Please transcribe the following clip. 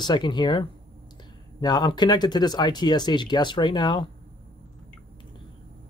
Second here. Now I'm connected to this ITSH guest right now.